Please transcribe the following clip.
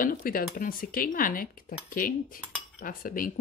Cuidado pra não se queimar, né? Porque tá quente. Passa bem com